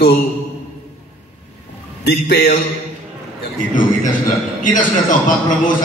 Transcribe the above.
Detail. Itu kita sudah tahu Pak Prabowo.